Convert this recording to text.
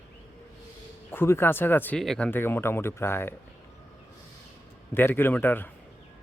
খুবই কাছাকাছি, এখান থেকে মোটামুটি প্রায় 1.5 কিলোমিটার।